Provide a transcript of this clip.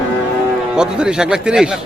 কত 30? 1,30,000।